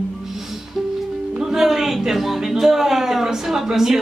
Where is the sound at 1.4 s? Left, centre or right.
Centre.